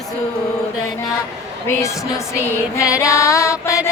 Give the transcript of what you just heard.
సూదన విష్ణు శ్రీధరా పద.